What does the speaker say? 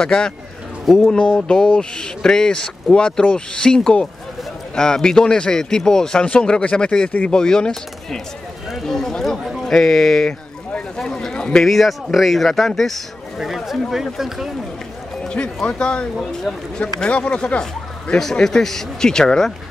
Acá, 1, 2, 3, 4, 5 bidones tipo Sansón, creo que se llama este tipo de bidones. Sí. Bebidas rehidratantes. ¿Dónde está? Megáfonos acá. Este es chicha, ¿verdad?